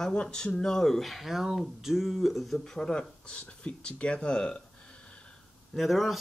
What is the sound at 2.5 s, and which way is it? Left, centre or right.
Speech, centre.